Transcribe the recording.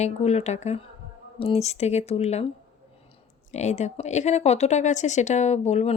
অনেকগুলো টাকা নিচ থেকে তুললাম। এই দেখো, এখানে কত টাকা আছে সেটা বলবো না।